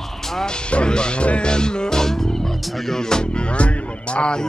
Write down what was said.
I can't stand the I got some rain on my.